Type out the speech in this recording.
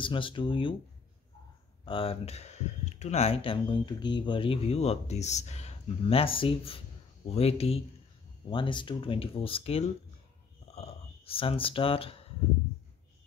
Christmas to you, and tonight I'm going to give a review of this massive weighty 1:24 scale Sunstar.